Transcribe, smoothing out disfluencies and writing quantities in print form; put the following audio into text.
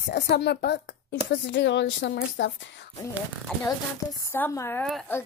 A summer book. You're supposed to do all the summer stuff on here. I know it's not the summer.